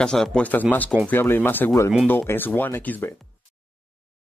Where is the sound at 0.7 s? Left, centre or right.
Centre.